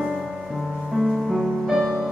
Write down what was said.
(no speech)